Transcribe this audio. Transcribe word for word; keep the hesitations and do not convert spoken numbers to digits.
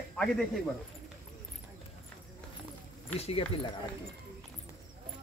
आगे देखिए एक बार। डीसी के फिर लगा रखी।